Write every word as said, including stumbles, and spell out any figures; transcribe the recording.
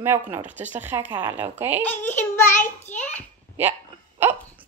Melk nodig, dus dat ga ik halen, oké? Een bijtje. Ja. Oh.